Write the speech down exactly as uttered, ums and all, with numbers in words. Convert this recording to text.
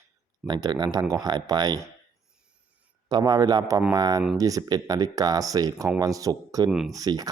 หลังจากนั้นท่านก็หายไป ต่อมาเวลาประมาณ ยี่สิบเอ็ดนาฬิกาเศษของวันศุกร์ขึ้นสี่